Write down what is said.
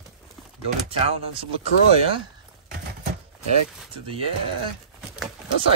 Go to town on some LaCroix, huh? Heck to the yeah. That's how